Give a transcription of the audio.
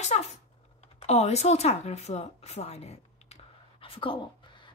Oh, this whole time I'm gonna fly in it. I forgot what.